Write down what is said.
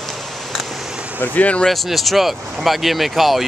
But if you're interested in this truck, how about giving me a call?